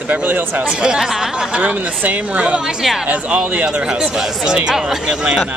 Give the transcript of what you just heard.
The Beverly Hills Housewives. Threw them in the same room as all the other housewives. New York, Atlanta.